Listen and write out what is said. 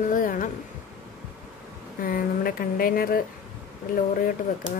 കാണാം. നമ്മുടെ കണ്ടെയ്നർ ലോറിയോട്ട് വെക്കുന്നത്.